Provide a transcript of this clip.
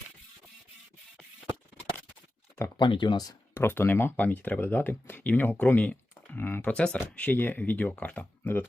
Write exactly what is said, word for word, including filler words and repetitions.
Так, пам'яті у нас просто нема, пам'яті треба додати. І в нього, крім процесора, ще є відеокарта.